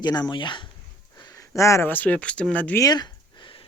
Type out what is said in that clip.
Діна моя. Зараз вас випустимо на двір.